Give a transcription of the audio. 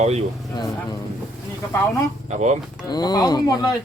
อยู่ นี่กระเป๋าเนาะ ครับผม กระเป๋าทั้งหมดเลย